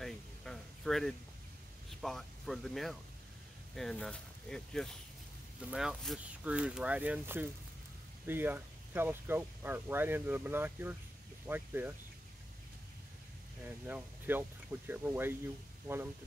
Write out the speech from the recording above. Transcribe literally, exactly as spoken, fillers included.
A uh, threaded spot for the mount, and uh, it just the mount just screws right into the uh, telescope, or right into the binoculars, just like this, and they'll tilt whichever way you want them to.